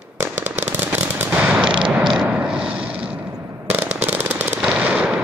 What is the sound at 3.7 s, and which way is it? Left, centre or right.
Fireworks, right.